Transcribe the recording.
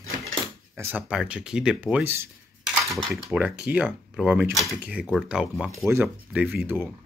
Essa parte aqui depois, eu vou ter que pôr aqui, ó. Provavelmente vou ter que recortar alguma coisa devido